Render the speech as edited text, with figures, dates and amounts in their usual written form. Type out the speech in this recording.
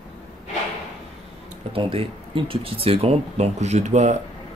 Attendez une toute petite seconde. Donc je dois